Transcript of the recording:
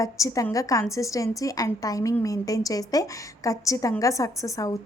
ఖచ్చితంగా consistency and timing maintain చేస్తే ఖచ్చితంగా సక్సెస్ అవుతుంది.